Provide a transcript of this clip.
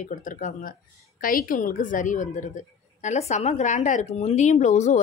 கொடுத்துருக்காங்க. கைக்கு உங்களுக்கு ஜரி வந்துடுது. நல்லா செம கிராண்டாக இருக்குது. முந்தியும் ப்ளவுஸும்.